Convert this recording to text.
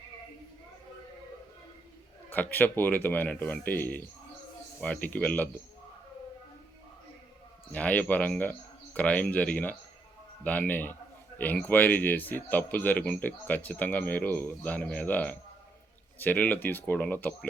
కక్షపూరితమైనటువంటి వాటికి వెళ్ళొద్దు. న్యాయపరంగా క్రైమ్ జరిగిన దాన్ని ఎంక్వైరీ చేసి తప్పు జరుగుంటే ఖచ్చితంగా మీరు దాని మీద చర్యలు తీసుకోవడంలో తప్పులేదు.